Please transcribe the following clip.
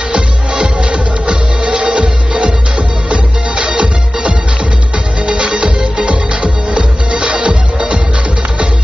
(no speech)